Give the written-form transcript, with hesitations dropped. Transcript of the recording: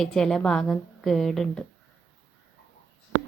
ചില ഭാഗം കേടുണ്ട്.